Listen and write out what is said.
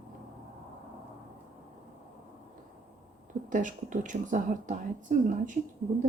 Тут теж куточок загортається, значить, буде.